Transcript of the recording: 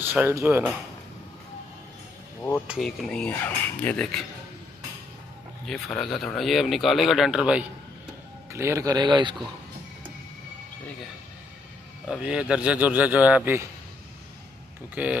Side जो है ना वो ठीक नहीं है। ये देख, ये फ़र्क है थोड़ा। ये अब निकालेगा डेंटर भाई, क्लियर करेगा इसको, ठीक है। अब ये दर्जे जुर्जे जो है अभी, क्योंकि।